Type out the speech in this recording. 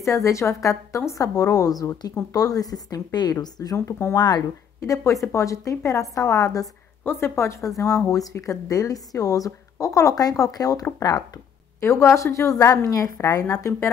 Esse azeite vai ficar tão saboroso aqui com todos esses temperos, junto com o alho. E depois você pode temperar saladas, você pode fazer um arroz, fica delicioso, ou colocar em qualquer outro prato. Eu gosto de usar a minha airfryer na temperatura